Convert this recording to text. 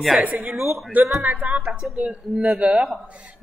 C'est du lourd. Demain matin, à partir de 9h.